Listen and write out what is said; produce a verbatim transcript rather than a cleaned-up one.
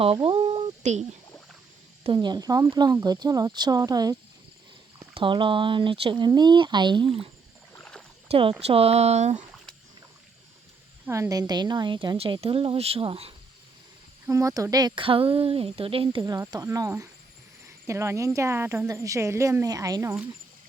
Họ bố tị tôi nhận lóm lon cái cho nó cho thôi thọ lo nó chịu mấy ấy cho nó cho anh đến đấy nói chọn chơi thứ lo sợ không có tổ đê khớ tổ đen từ lo tọ nó để lo nhân gia rồi tự dễ liêm mẹ ấy nó.